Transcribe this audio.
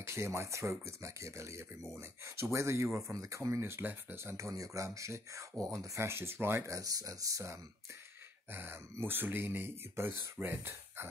Clear my throat with Machiavelli every morning. So whether you are from the communist left as Antonio Gramsci or on the fascist right as Mussolini, you both read